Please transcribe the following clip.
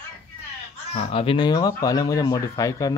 हाँ अभी नहीं होगा, पहले मुझे मॉडिफाई करना।